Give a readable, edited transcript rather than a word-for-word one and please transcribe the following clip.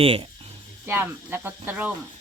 จ้ำแล้วก็ต้ม